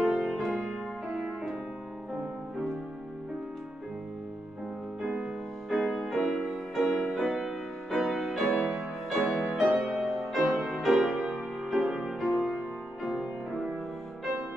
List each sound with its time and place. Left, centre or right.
0.0 s music: centre
5.0 s music: centre
5.7 s music: centre